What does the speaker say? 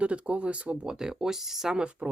Додаткової свободи. Ось саме в